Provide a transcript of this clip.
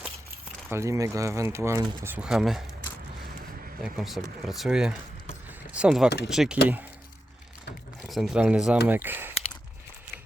Palimy go ewentualnie, posłuchamy, jak on sobie pracuje. Są dwa kluczyki, centralny zamek.